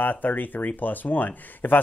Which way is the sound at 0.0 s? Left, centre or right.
Left.